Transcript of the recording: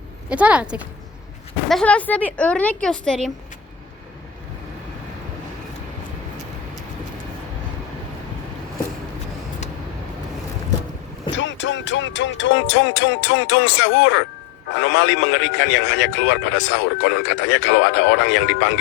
Yeter artık. Mesela size bir örnek göstereyim. Tung tung tung tung tung tung tung tung tung sahur. Anomali mengerikan yang hanya keluar pada sahur. Konon katanya kalau ada orang yang dipanggil.